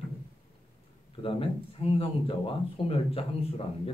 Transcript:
그 다음에 생성자와 소멸자 함수라는 게.